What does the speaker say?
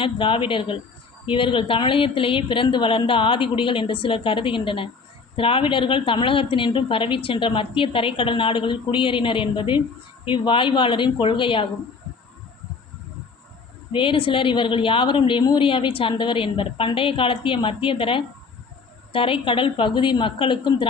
திராவிடர்கள். இவர்கள் தமிழகத்திலேயே பிறந்து வளர்ந்த ஆதிகுடிகள் என்று சிலர் கருதுகின்றனர். திராவிடர்கள் தமிழகத்தினின்றும் பரவிச் சென்று மத்திய தரைக் கடல் நாடுகளில் குடியேறினர் என்பது இவ்வாய்வாளரின் கொள்கையாகும். வேறு சிலர் இவர்கள் யாவரும் லெமூரியாவைச் சார்ந்தவர் என்பர். பண்டைய காலத்திய மத்திய தரைக் கடல் பகுதி மக்களுக்கும்.